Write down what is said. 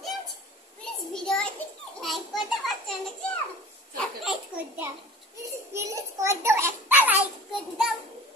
Please ভিডিওটিকে like করে দাও আর চ্যানেলকে সাবস্ক্রাইব করে দাও। প্লিজ প্লিজ করে দাও, একটা লাইক করে দাও।